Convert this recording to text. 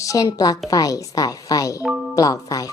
เช่น ปลั๊กไฟ สายไฟ ปลอกสาย